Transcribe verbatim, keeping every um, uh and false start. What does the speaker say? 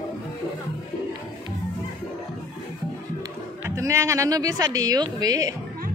Atuh neangan anu bisa diuk, Bi.